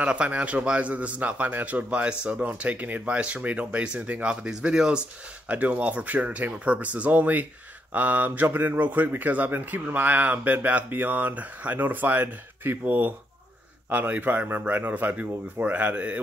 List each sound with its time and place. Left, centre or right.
0.0 s speech: centre